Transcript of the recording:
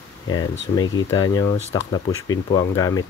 Yan, so makikita nyo, stock na pushpin po ang gamit.